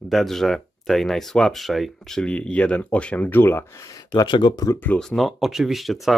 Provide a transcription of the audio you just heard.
Dedrze tej najsłabszej, czyli 1,8 Joula. Dlaczego plus? No oczywiście